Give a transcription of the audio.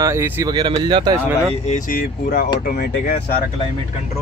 AC वगैरह मिल जाता है इसमें ना? एसी पूरा ऑटोमेटिक है, सारा क्लाइमेट कंट्रोल।